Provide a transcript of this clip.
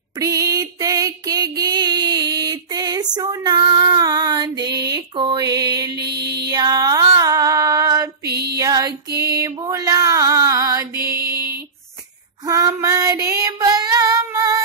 प्रीत के गीत सुना दे कोयलिया, पिया के बुला दे। हमारे बलमा।